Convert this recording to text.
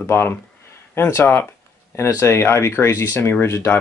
The bottom and the top, and it's a IBCrazy semi-rigid die